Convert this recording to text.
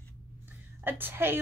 A